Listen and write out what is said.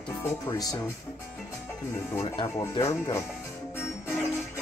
They're full pretty soon. I'm gonna go to apple up there. We got a.